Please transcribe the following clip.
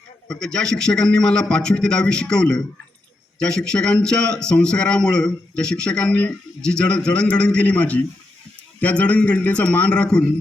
फक्त ज्या शिक्षकांनी मला पाचवी ते दहावी शिकवलं, ज्या शिक्षकांच्या संस्कारामुळं, ज्या शिक्षकांनी जी जडणघडण केली माझी, त्या जडणघडणीचा मान राखून.